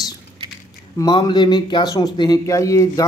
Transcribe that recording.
मामले में क्या सोचते हैं? क्या ये?